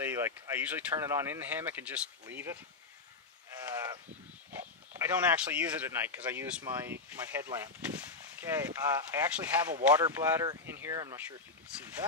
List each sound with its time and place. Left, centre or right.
0.0 s speech: centre
4.6 s speech: centre